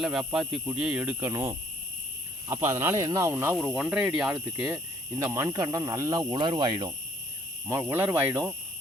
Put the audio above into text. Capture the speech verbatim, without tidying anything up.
வெப்பாத்தி குழியை எடுக்கணும். அப்போ அதனால் என்ன ஆகும்னா, ஒரு ஒன்றரை அடி ஆழத்துக்கு இந்த மண்கண்டம் நல்லா உலர்வாயிடும். ம உலர்வாயிடும்.